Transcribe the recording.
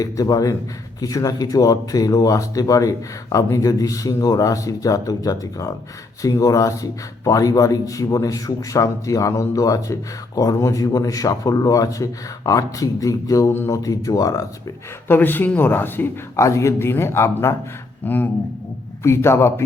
দেখতে পারেন, কিছু না কিছু অর্থ এলেও আসতে পারে আপনি যদি সিংহ রাশির জাতক জাতিকা হন। সিংহ রাশি পারিবারিক জীবনে সুখ শান্তি আনন্দ আছে, কর্মজীবনে সাফল্য আছে, আর্থিক দিক দিয়ে উন্নতির জোয়ার আসবে। তবে সিংহ রাশি আজকের দিনে আপনার পিতা বা